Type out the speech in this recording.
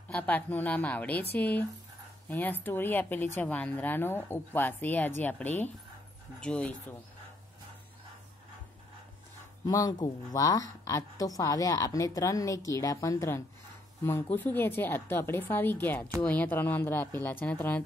આ પાઠનું નામ આવડે છે? અહીંયા સ્ટોરી આપેલી છે, વાંદરાનો ઉપવાસ. એ આજે આપણે જોઈશું. મંકુ: વાહ, આજ તો ફાવ્યા આપણે ત્રણ ને કીડા પણ ત્રણ. મંકુ શું કહે છે? આજ તો આપણે ફાવી ગયા. જો, અહીંયા ત્રણ વાંદરા આપેલા છે અને ત્રણે.